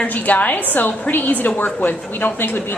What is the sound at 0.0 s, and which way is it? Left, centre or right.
A woman's voice, left.